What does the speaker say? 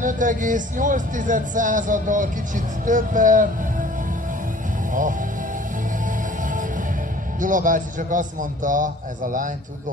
5,8 századdal kicsit többel. Oh. Gyula bácsi csak azt mondta, ez a lány tud.